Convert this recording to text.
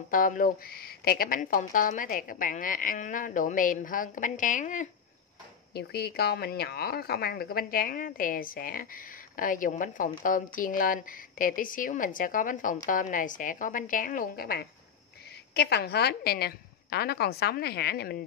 Tôm luôn. Thì cái bánh phồng tôm á, thì các bạn ăn nó độ mềm hơn cái bánh tráng á. Nhiều khi con mình nhỏ không ăn được cái bánh tráng á, thì sẽ dùng bánh phồng tôm chiên lên. Thì tí xíu mình sẽ có bánh phồng tôm này, sẽ có bánh tráng luôn các bạn. Cái phần hến này nè, đó nó còn sống nó hả này mình.